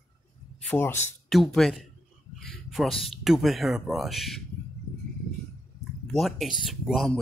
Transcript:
For a stupid hairbrush. What is wrong with